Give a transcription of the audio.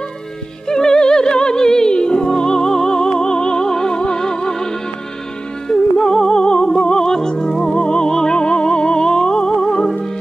미련이여 넘어져.